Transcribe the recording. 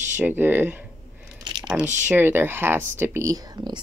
Sugar. I'm sure there has to be. Let me